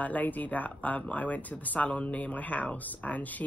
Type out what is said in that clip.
A lady that I went to the salon near my house, and she